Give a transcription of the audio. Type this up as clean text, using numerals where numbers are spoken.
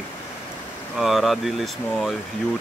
Radili smo juče.